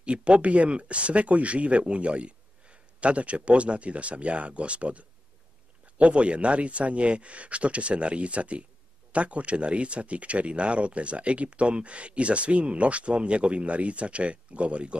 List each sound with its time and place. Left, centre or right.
0.0 s speech: right